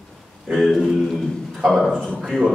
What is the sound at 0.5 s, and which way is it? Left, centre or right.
A man's voice, centre.